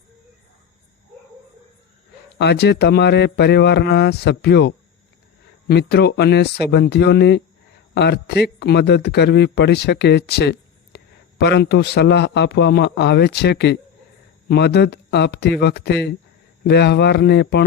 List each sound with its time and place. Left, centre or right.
2.4 s speech: left